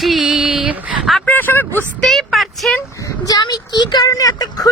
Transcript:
আপনারা সবাই বুঝতেই পারছেন যে আমি কি কারণে এত।